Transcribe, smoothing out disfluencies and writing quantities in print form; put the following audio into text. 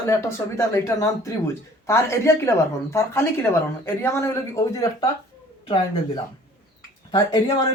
একটা ছবি থাকলে এটার নাম ত্রিভুজ। তার এরিয়া কিলা বার করুন, তার খালি কিলা বার করুন। এরিয়া মানে হলো কি, ওই যে একটা ট্রায়াঙ্গেল দিলাম, তার এরিয়া মানে।